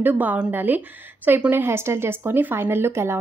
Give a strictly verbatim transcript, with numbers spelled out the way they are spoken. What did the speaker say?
బాగుండాలి. సో ఇప్పుడు నేను హెయిర్ స్టైల్ చేసుకొని ఫైనల్ లుక్ ఎలా.